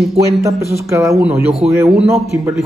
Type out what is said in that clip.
50 pesos cada uno. Yo jugué uno, Kimberly.